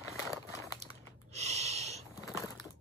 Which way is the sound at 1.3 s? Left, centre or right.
Right.